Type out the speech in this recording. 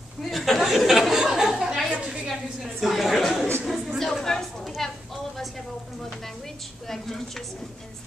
Now you have to figure out who's going to talk. So first, we have, all of us have open body language, we like gestures and